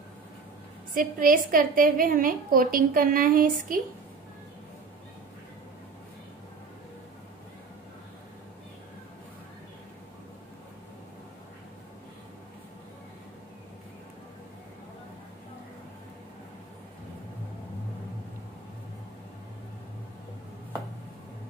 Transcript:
इसे प्रेस करते हुए हमें कोटिंग करना है इसकी।